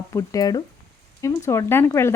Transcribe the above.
పుట్టాడు. మేము చూడడానికి వెళ్దాం.